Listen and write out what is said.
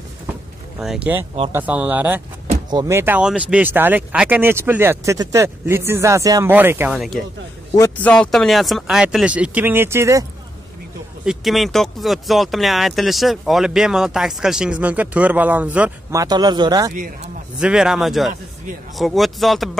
Mana aka, orqa salonlari. Xo'p, metan 65 talik. Aka, nechi pul deyapti? TTT litsenziyasi ham bor ekan mana aka. 36 million so'm aytilishi. 2000 necha edi? 2009, 36 million aytilishi. Olib bemalol taksi qilishingiz mumkin. 4 balon zo'r, motorlar zo'r, ha? Zver hamma joy. Xo'p, 36.